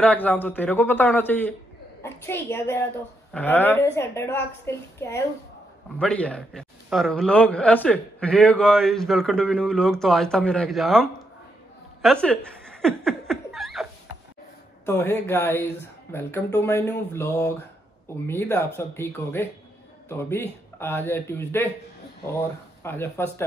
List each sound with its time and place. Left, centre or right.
0.0 s a man's voice: centre
12.0 s laughter: centre
14.9 s speech: centre